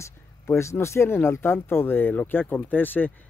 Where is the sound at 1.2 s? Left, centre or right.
Left.